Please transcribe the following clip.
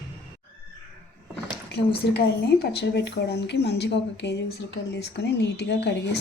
ఇట్లా ఉసిరికాయల్ని పచ్చడి పెట్టుకోవడానికి మంచిగా 1 కేజీ ఉసిరికాయలు తీసుకొని నీట్గా కడిగేసి.